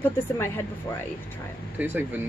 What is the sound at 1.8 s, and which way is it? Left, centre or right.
Speech, centre.